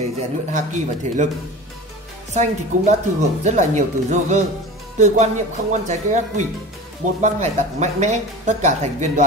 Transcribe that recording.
Để rèn luyện haki và thể lực. Xanh thì cũng đã thừa hưởng rất là nhiều từ Roger, từ quan niệm không ăn trái cây ác quỷ, một băng hải tặc mạnh mẽ, tất cả thành viên đoàn.